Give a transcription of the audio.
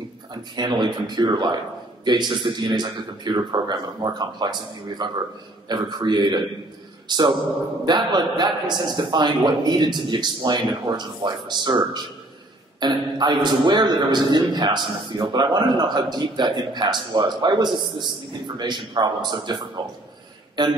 Uncannily computer-like. Gates says that DNA is like a computer program, but more complex than anything we've ever, ever created. So that in a sense defined what needed to be explained in origin of life research. And I was aware that there was an impasse in the field, but I wanted to know how deep that impasse was. Why was this information problem so difficult? And